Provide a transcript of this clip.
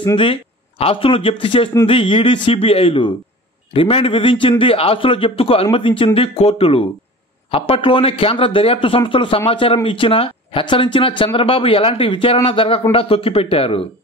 ఆస్తులను జప్తు చేసింది ఈడీ, సిబిఐలు. రిమాండ్ విధించింది, ఆస్తుల జప్తుకు అనుమతించింది కోర్టులు. అప్పట్లోనే కేంద్ర దర్యాప్తు సంస్థలు సమాచారం ఇచ్చినా హెచ్చరించినా చంద్రబాబు ఎలాంటి విచారణ జరగకుండా తొక్కిపెట్టారు.